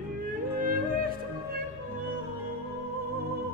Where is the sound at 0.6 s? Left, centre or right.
Right.